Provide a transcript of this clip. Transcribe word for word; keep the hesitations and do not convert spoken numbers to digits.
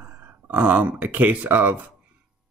Um, a case of